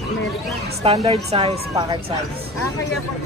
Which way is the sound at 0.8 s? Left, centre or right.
Centre.